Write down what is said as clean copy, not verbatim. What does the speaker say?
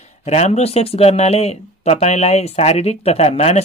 राम्रो सेक्स गर्नाले तपाईलाई शारीरिक तथा मानसिक।